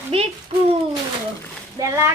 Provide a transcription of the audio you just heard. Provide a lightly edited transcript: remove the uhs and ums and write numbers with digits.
Biku. Bella.